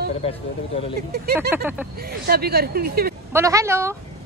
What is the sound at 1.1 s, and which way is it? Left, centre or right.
Speech, right.